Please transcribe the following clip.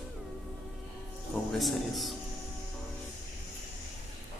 Vamos ver se é isso.